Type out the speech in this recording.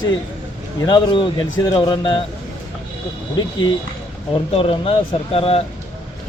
ಏನಾದರೂ ನೆಲೆಸಿದರೆ ಅವರನ್ನು ಹುಡುಕಿ ಅವ್ರಂಥವ್ರನ್ನು ಸರ್ಕಾರ.